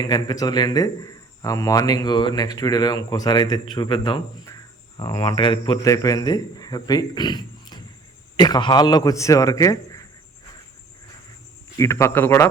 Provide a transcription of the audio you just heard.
కనిపించదులేండి. Morning next వీడియోలో ఇంకోసారి అయితే చూపిద్దాం. వంటగది పూర్తి అయిపోయింది, హ్యాపీ. ఇక హాల్లోకి వచ్చేవరకే ఇటు పక్కది కూడా.